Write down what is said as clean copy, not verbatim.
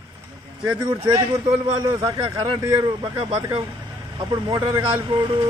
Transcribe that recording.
చేతి గుర్తులు వాళ్ళు చక్కగా కరెంట్ ఇయ్యరు, పక్క బతకం. అప్పుడు మోటార్ కాలిపోడు.